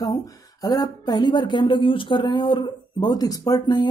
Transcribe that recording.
हूँ। अगर आप पहली बार कैमरे को यूज कर रहे हैं और बहुत एक्सपर्ट नहीं है।